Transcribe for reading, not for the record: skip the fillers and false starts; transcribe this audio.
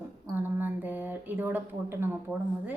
நம்ம அந்த இதோட போட்டு நம்ம போடும்போது.